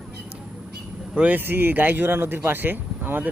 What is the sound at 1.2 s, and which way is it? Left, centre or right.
Speech, right.